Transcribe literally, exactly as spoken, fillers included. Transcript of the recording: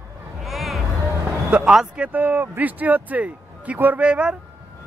তো আজকে তো বৃষ্টি হচ্ছে, কি করবে এবার?